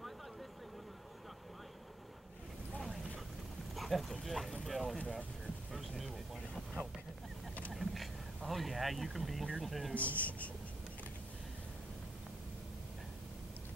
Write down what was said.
That's okay. Helicopter. Bruce and me will find. Okay. Oh yeah, you can be here too.